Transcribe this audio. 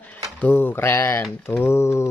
Tuh keren. Tuh.